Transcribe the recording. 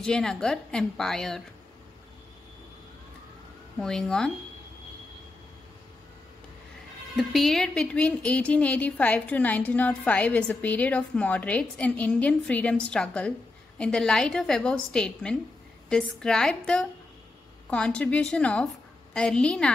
Vijayanagar Empire. Moving on. The period between 1885 to 1905 is a period of moderates in Indian freedom struggle. In the light of above statement, describe the contribution of early